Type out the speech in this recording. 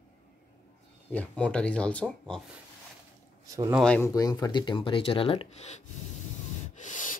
Yeah, motor is also off. So now I am going for the temperature alert.